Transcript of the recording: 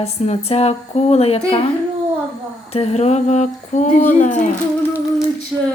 Це акула, яка? Тигрова. Тигрова акула. Дивіться, яка вона величезна.